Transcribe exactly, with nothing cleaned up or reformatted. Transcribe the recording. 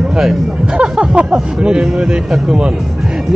はい。フレームでひゃくまん。